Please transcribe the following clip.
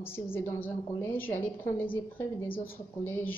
Si vous êtes dans un collège, allez prendre les épreuves des autres collèges.